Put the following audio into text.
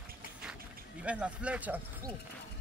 Y ves las flechas.